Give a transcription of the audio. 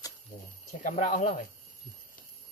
Che kamera oh lah.